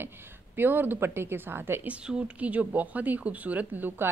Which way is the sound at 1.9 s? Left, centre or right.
Centre.